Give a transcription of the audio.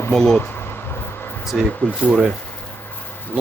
Обмолот цієї культури.